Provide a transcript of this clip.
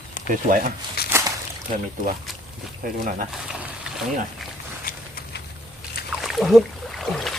สวยๆอ่ะ เพื่อมีตัว ช่วยดูหน่อยนะ ตรงนี้หน่อย